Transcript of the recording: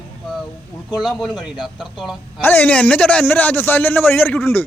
ഉൾക്കൊള്ളാൻ പോലും കഴിയില്ല അത്രത്തോളം. അല്ല, ഇനി എന്നെ ചേട്ടാ, എന്നെ രാജസ്ഥാനിൽ തന്നെ വഴി ഇറക്കിയിട്ടുണ്ട്.